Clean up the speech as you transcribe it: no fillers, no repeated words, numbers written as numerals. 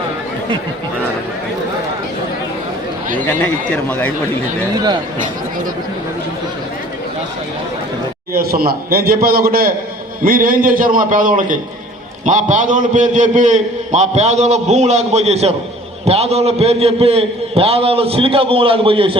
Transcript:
మీకన్నా ఇచ్చారు, మాకు ఐదు పడింది. చేస్తున్నా. నేను చెప్పేది ఒకటే, మీరు ఏం చేశారు మా పేదవాళ్ళకి? మా పేదవాళ్ళ పేరు చెప్పి మా పేదవాళ్ళ భూములు ఆకుపోయి చేశారు. పేదవాళ్ళ పేరు చెప్పి పేదవాళ్ళ సిలికా భూములు ఆకుపోయి చేశారు.